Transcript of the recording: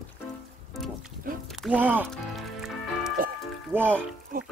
와. 와.